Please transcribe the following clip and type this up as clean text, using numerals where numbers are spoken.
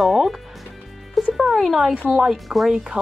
Dog. It's a very nice light grey colour.